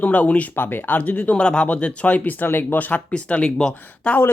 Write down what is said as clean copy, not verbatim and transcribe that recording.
তোমরা 19 পাবে। আর যদি তোমরা ভাবো যে 6 পৃষ্ঠা লিখবো, 7 পৃষ্ঠা লিখবো, তাহলে